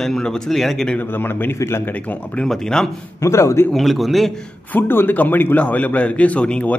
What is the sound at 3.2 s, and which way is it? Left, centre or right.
Speech, left.